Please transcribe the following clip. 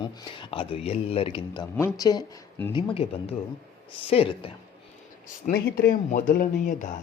ಅದು ಎಲ್ಲರಿಗಿಂತ ಮುಂಚೆ ನಿಮಗೆ ಬಂದು ಸೇರುತ್ತೆ. ಸ್ನೇಹಿತರೆ, ಮೊದಲನೆಯದಾಗಿ.